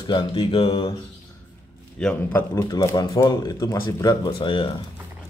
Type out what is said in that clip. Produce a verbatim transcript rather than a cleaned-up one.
Ganti ke yang empat puluh delapan volt itu masih berat buat saya.